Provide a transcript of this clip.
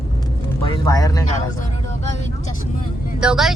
बैल बाहेर नाही काढायचा. दोघा.